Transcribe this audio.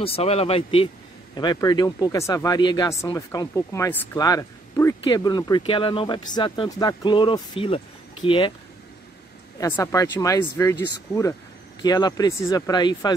Sol ela vai perder um pouco essa variegação, vai ficar um pouco mais clara. Por quê, Bruno? Porque ela não vai precisar tanto da clorofila, que é essa parte mais verde escura que ela precisa para ir